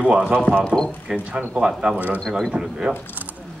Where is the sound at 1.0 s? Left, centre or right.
Right.